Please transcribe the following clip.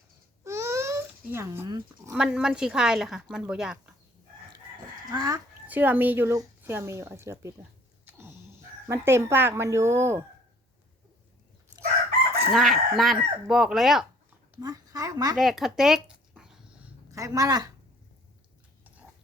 อหย่าง มันสิคายแหละค่ะ มันบ่ยาก อ่ะ เชื่อมีอยู่ลูก เชื่อมีอยู่ เอาเชือกปิดไว้ มันเต็มปากมันอยู่ นั่น นั่น บอกแล้ว มา คายออกมา แดกข้าวเต็ก คายออกมาล่ะ